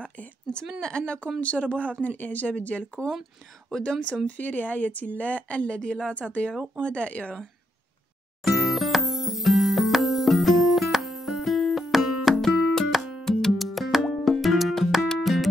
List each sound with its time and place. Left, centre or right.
0.7 s speech: left
4.3 s speech: left
8.5 s music: centre
12.4 s music: centre